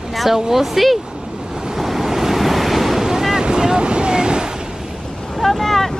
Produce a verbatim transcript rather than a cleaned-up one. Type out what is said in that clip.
So we'll see. Come at me, ocean. Come at